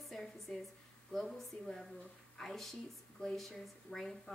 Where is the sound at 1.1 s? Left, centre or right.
Centre.